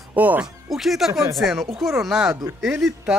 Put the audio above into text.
Ó, o que tá acontecendo? O Coronado, ele tá